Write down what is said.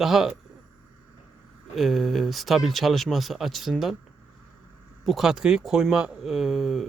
Daha stabil çalışması açısından bu katkıyı koyma.